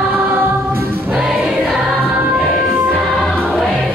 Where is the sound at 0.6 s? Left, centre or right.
Right.